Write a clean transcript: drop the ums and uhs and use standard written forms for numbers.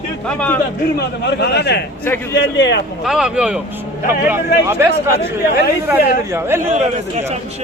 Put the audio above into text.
Tamam. Kırmadım arkadaşım. 850'ye yapın. Tamam, yok yok. Ya bırak. Abes kaçıyor ya. 50 lira nedir ya? 50 lira nedir ya?